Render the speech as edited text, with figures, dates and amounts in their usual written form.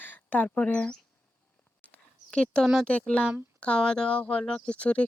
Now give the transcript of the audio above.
তারপরে কীর্তনও দেখলাম, খাওয়া দাওয়া হলো, খিচুড়ি।